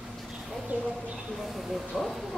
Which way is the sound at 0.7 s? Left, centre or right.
Right.